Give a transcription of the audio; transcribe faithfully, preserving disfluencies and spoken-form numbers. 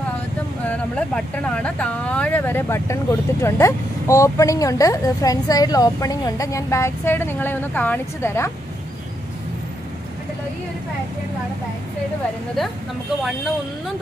ഭാഗത്തും നമ്മൾ ബട്ടൺ ആണ്, താഴെ വരെ ബട്ടൺ കൊടുത്തിട്ടുണ്ട്. ഓപ്പണിംഗ് ഉണ്ട്, ഫ്രണ്ട് സൈഡിൽ ഓപ്പണിംഗ് ഉണ്ട്. ഞാൻ ബാക്ക് സൈഡ് നിങ്ങളെ ഒന്ന് കാണിച്ചു തരാം. കണ്ടല്ലോ, ഈ ഒരു പാറ്റേണിലാണ് ബാക്ക് സൈഡ് വരുന്നത്. നമുക്ക് വണ്ണം ഒന്നും.